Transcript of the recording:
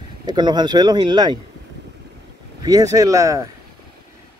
Con los anzuelos inline. Fíjese la